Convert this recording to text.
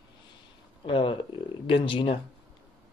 گەنجینە.